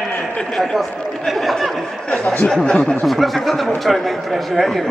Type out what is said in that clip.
Czajkowski. Przepraszam, kto to był wczoraj na imprezie? Ja nie wiem.